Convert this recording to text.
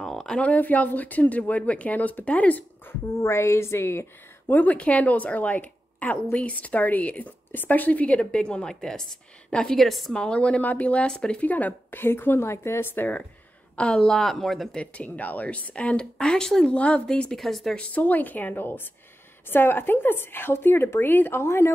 I don't know if y'all have looked into Woodwick candles, but that is crazy. Woodwick candles are like at least 30, especially if you get a big one like this. Now, if you get a smaller one, it might be less, but if you got a big one like this, they're a lot more than $15. And I actually love these because they're soy candles. So I think that's healthier to breathe. All I know